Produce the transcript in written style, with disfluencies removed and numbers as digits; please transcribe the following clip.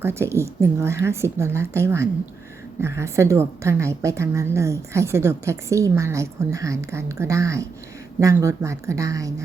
ก็จะอีก 150 ดอลลาร์ไต้หวัน นะคะ สะดวกทางไหนไปทางนั้นเลย ใครสะดวกแท็กซี่มาหลายคนหารกันก็ได้ นั่งรถบัสก็ได้นะ